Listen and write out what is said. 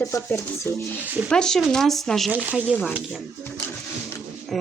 Папірці. І перший в нас, на жаль, Хагі Вагі.